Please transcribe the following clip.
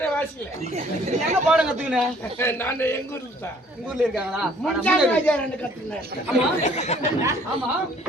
வாசிக்கல. நீ எங்க பாடம் கத்துக்கின? நான் எங்க ஊர்ல தான். உங்க ஊர்ல இருக்காங்களா? முன்சாமி வாத்தியார் ரெண்டு கத்துக்கினேன். ஆமா ஆமா.